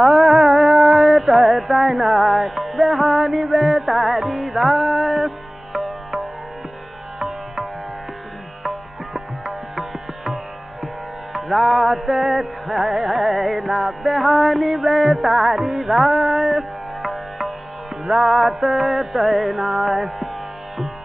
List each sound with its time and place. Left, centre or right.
0.0 s music: centre
8.6 s music: centre